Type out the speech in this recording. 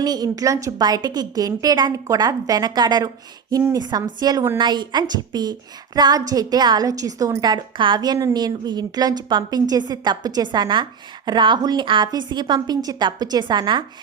ఇంట్లోంచి బయటికి గెంటేయడానికి కూడా వెనకాడరు. ఇన్ని సమస్యలు ఉన్నాయి అని చెప్పి రాజ్ అయితే ఆలోచిస్తూ ఉంటాడు. కావ్యను నేను ఇంట్లోంచి పంపించేసి తప్పు చేశానా? రాహుల్ని ఆఫీస్కి పంపించి తప్పు చేశానా?